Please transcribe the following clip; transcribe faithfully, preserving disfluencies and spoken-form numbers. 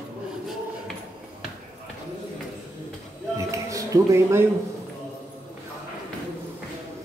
Neke stube imaju.